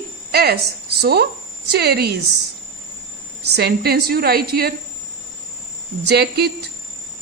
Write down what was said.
S. So cherries. Sentence you write here. Jacket.